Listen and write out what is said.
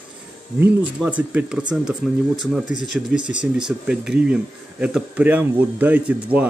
Минус 25% на него, цена 1275 гривен. Это прям вот дайте два.